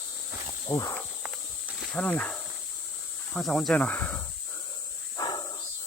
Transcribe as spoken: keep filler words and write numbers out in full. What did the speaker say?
어우, 산은 항상 언제나.